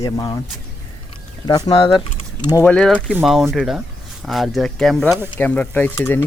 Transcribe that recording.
যে মাউন্ট, এটা আপনাদের মোবাইলের আর কি মাউন্ট এটা। আর যে ক্যামেরাটা হচ্ছে যে।